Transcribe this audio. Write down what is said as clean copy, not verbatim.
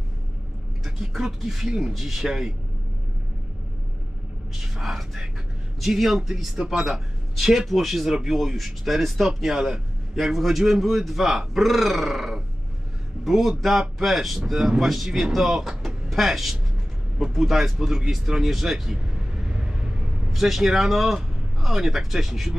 Taki krótki film dzisiaj. Czwartek, 9 listopada. Ciepło się zrobiło już 4 stopnie, ale jak wychodziłem, były 2. Brrr. Budapeszt, a właściwie to Peszt, bo Buda jest po drugiej stronie rzeki. Wcześnie rano, o nie tak wcześnie, 7.